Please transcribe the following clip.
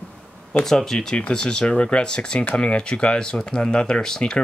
What's up, YouTube? This is Regret 16 coming at you guys with another sneaker